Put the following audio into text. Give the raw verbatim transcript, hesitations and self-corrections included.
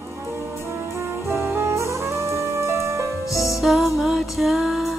Summertime.